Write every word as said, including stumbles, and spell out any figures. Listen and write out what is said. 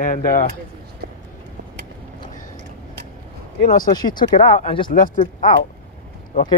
And, uh, you know, so she took it out and just left it out. Okay.